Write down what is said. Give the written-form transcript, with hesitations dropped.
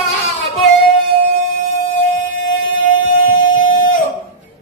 Abo.